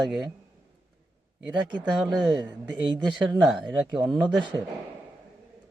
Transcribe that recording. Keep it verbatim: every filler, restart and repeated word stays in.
লাগে, এরা কি তাহলে এই দেশের না? এরা কি অন্য দেশের?